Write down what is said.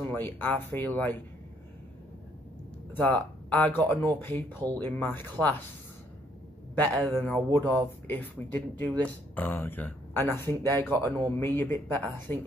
I feel like that I got to know people in my class better than I would have if we didn't do this. Oh, okay. And I think they got to know me a bit better. I think.